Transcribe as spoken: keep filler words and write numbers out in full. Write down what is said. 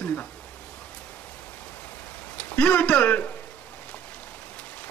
일월달.